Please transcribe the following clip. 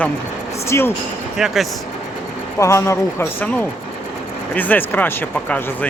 Там стіл якось погано рухався. Ну, різець краще покаже за.